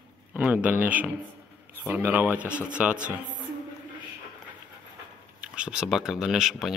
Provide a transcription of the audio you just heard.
Ну и в дальнейшем сформировать ассоциацию, чтобы собака в дальнейшем понимала.